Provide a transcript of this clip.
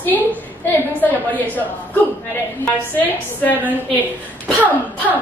In, then it brings down your body as well. Boom, like that. 5, 6, 7, 8. Pam, pam.